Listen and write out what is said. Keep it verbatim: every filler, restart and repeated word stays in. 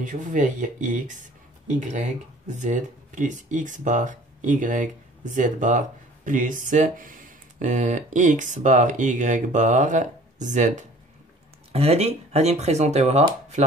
نشوفو فيها هي x y z plus x barre y z barre plus x barre y barre z. هادي غادي نبريزونطيوها في.